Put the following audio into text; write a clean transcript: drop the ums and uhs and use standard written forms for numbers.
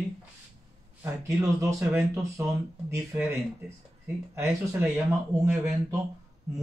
Aquí los dos eventos son diferentes, ¿sí? A eso se le llama un evento.